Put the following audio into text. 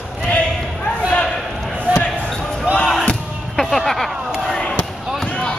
8, 7, 6, 5, 3.